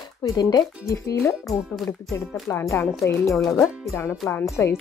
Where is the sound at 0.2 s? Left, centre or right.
Left.